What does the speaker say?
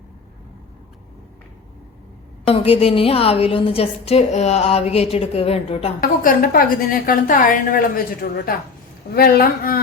നമുക്കിതിനി ആവിയിലൊന്ന് just ആവി കയറ്റിയെടുക്കുക വേണ്ടു കേട്ടോ. ആ കുക്കറിന്റെ പകുതിനേക്കാളും താഴെയാണ് വെള്ളം വെച്ചിട്ടുള്ളൂ കേട്ടോ. വെള്ളം.